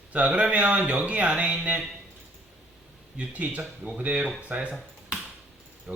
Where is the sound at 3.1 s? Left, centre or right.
Right.